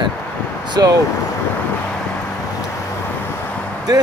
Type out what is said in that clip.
So this